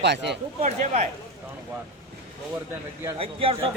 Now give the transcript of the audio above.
છે. સુપર છે ભાઈ. ગોવર્ધન 1100. 1100.